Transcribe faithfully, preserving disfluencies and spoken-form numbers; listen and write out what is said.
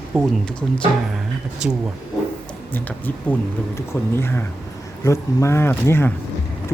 ปุ่นทุกคนจ๋าประจวบ ยังกับญี่ปุ่นเลยทุกคนนี่ค่ะ รสมากนี่ค่ะ